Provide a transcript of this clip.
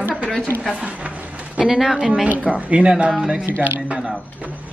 Pero hecha en casa. In-N-Out in Mexico. In and Out, Mexican In and Out.